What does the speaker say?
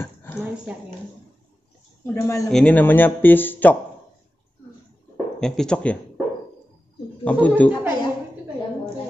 Manis ya. Udah malam. Ini namanya piscok. Ya, piscok ya. Apa itu? Apa ya?